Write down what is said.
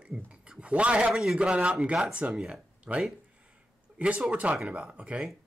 Why haven't you gone out and got some yet, right? Here's what we're talking about, okay?